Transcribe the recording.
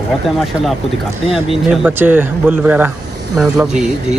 बहुत है माशाल्लाह, आपको दिखाते हैं अभी। नहीं, बच्चे बुल वगैरह मतलब। जी।